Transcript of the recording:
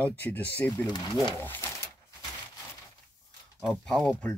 Civil War. A powerful.